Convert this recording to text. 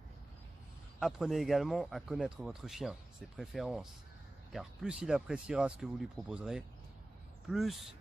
Apprenez également à connaître votre chien, ses préférences, car plus il appréciera ce que vous lui proposerez, plus